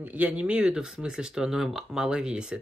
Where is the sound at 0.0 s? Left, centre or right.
Right.